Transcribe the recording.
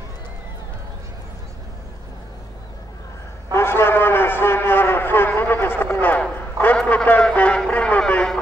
Noi siamo le senior femmine che stanno completando il primo dei